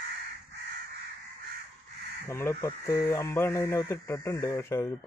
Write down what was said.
നമ്മൾ 10-50 എണ്ണം ഇതിനകത്ത് ഇട്ടിട്ടുണ്ട്. പക്ഷേ അതിൽ.